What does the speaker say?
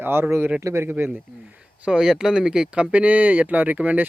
6 రెట్లు పెరిగిపోయింది. సో ఎట్లుంది మీకు ఈ కంపెనీ? ఎట్లా రికమెండేషన్?